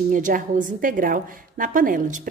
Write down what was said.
De arroz integral na panela de pressão.